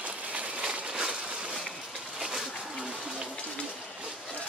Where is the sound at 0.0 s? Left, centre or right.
Right.